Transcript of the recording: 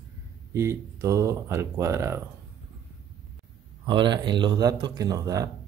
Y todo al cuadrado. Ahora, en los datos que nos da,